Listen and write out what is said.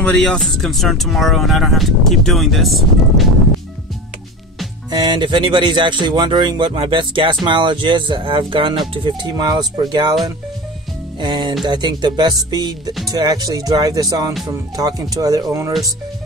Somebody else is concerned tomorrow and I don't have to keep doing this. And if anybody's actually wondering what my best gas mileage is, I've gone up to 15 miles per gallon. And I think the best speed to actually drive this on, from talking to other owners,